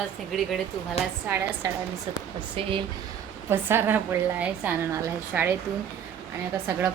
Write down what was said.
सगळीकडे तुम्हाला साड्या साड्या दिसत असेल, पसारा पडला आहे. सानन आला आहे शाळेतून आणि आता सगळं.